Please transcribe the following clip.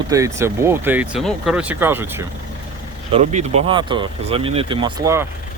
Бовтається, бовтається. Ну, коротше кажучи, робіт багато, замінити масла.